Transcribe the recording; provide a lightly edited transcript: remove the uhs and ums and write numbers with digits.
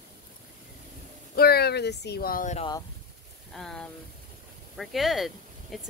Or over the seawall at all. We're good. It's